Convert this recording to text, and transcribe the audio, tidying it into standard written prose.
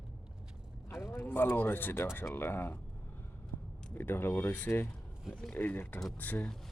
ভালো বড় হয়েছে এটা মাশাআল্লাহ। হ্যাঁ, এটা ভালো বড় হয়েছে। এই যে একটা হচ্ছে।